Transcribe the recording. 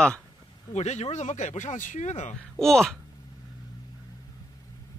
我这油怎么给不上去呢？哇！